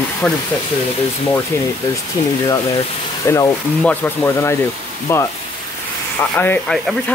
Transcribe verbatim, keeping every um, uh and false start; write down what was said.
hundred percent sure that there's more teenage there's teenagers out there that know much, much more than I do. But I, I, I every time.